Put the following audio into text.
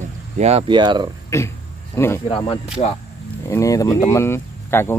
Ya biar nih siraman juga. Ini teman-teman, kangkung.